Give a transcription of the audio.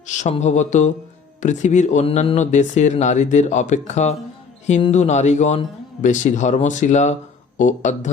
সম্ভবত পৃথিবীর অন্যান্য দেশের নারীদের অপেক্ষা হিন্দু নারীগণ বেশি ধর্মশীলা ও।